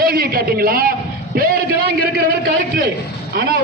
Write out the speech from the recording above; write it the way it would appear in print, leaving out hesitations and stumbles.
கேட்டீங்களா? பேருக்கு தான் இங்க இருக்கிறவர் கலெக்டர். ஆனா.